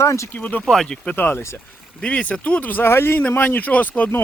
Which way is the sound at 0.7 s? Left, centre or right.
Centre.